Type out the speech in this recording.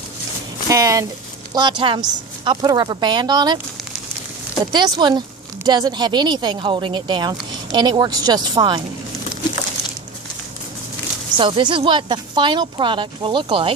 And a lot of times I'll put a rubber band on it, but this one doesn't have anything holding it down, and it works just fine. So this is what the final product will look like.